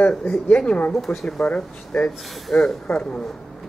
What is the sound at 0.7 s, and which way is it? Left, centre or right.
Speech, left.